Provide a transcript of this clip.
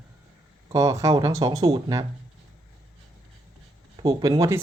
ก็เข้าทั้ง 2 สูตรนะครับ ถูกเป็นงวดที่